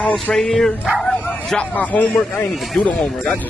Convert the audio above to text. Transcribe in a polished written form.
House right here. Drop my homework. I ain't even do the homework. I just